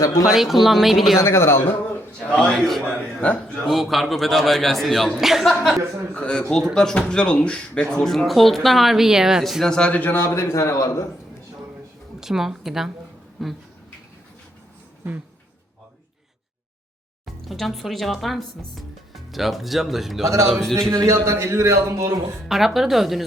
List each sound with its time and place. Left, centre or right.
0.0 s speech: left
0.3 s speech: centre
1.2 s a man's voice: left
2.3 s a man's voice: centre
2.8 s a man's voice: left
3.7 s speech: centre
6.1 s a man's voice: centre
9.6 s a man's voice: centre
10.2 s a man's voice: left
12.2 s speech: centre
17.2 s speech: centre
20.7 s a man's voice: centre
20.9 s a man's voice: right
22.4 s speech: centre